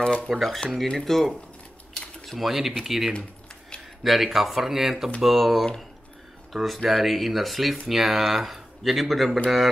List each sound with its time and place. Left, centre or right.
0.0 s speech: centre
0.3 s speech: centre
2.3 s speech: centre